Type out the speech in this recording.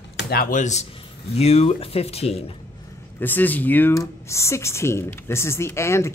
That was U15. This is U16. This is the AND